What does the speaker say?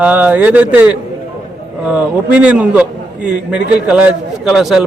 ఏదైతే ఒపీనియన్ ఉందో ఈ మెడికల్ కళాశాల.